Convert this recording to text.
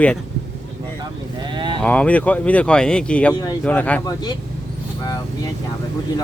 วียด บ่คำนี่แหละ อ๋อ มีแต่ข้อยนี่ขี่กับ ธนาคาร บ่จิตว่าเมียจะเอาไปพูดที่